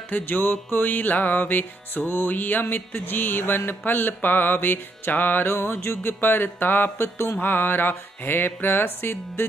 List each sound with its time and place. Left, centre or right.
0.1 s music: left